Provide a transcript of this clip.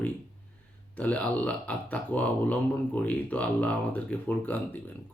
তাহলে আল্লাহ আর তাকওয়া অবলম্বন করি, তো আল্লাহ আমাদেরকে ফুরকান দিবেন।